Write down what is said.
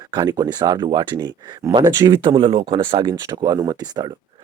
కానీ కొన్నిసార్లు వాటిని మన జీవితములలో కొనసాగించుటకు అనుమతిస్తాడు.